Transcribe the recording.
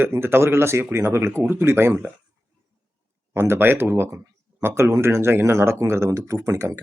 இந்த தவறுகள்லாம் செய்யக்கூடிய நபர்களுக்கு ஒரு துளி பயம் இல்லை. அந்த பயத்தை உருவாக்கணும். மக்கள் ஒன்றிணைஞ்சா என்ன நடக்குங்கிறத வந்து ப்ரூவ் பண்ணி காமிக்கணும்.